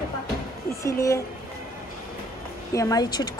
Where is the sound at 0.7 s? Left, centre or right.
Centre.